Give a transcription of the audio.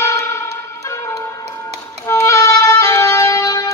(no speech)